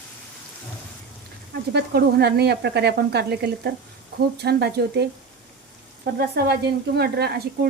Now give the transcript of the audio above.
अजिबात कडू होणार नाही. या प्रकारे आपण कारले केले तर खूप छान भाजी होते. पण रस्सा भाजी किंवा अशी.